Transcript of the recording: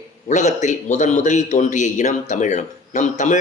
உலகத்தில் முதன் முதலில் தோன்றிய இனம் தமிழினம். நம் தமிழ்.